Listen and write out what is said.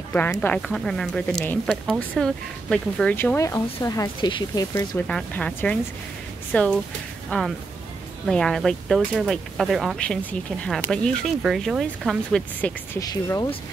Brand, but I can't remember the name. But also, like, Verjoy also has tissue papers without patterns. So yeah, like those are like other options you can have. But usually Verjoy's comes with 6 tissue rolls.